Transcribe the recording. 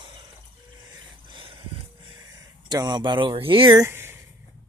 Don't know about over here.